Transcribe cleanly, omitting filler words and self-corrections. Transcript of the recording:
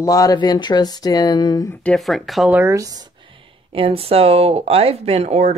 Lot of interest in different colors. And so I've been ordering.